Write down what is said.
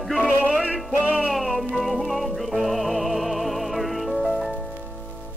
Graj panu, graj.